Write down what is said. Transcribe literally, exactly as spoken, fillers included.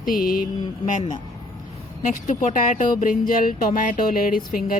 The men. Next, potato, brinjal, tomato, ladies finger.